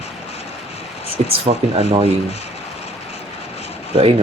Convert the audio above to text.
It's fucking annoying. But anyway.